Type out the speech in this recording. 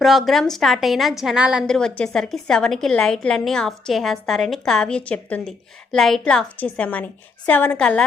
Programme start అయినా జనాలందరూ వచ్చేసరికి 7కి లైట్లన్నీ ఆఫ్ చేసేస్తారని కావ్య చెప్తుంది. లైట్లు ఆఫ్ చేసామని 7 కల్లా.